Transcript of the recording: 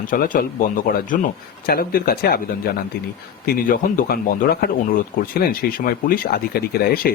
চলাচল বন্ধ করার জন্য চালকদের কাছে আবেদন জানান তিনি। তিনি যখন দোকান বন্ধ রাখার অনুরোধ করছিলেন, সেই সময় পুলিশ আধিকারিকেরা এসে।